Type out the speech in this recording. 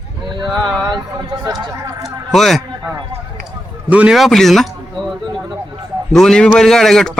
होय, दोन्ही बी आपलीच ना? दोन्ही बी बैल गाड्या गट.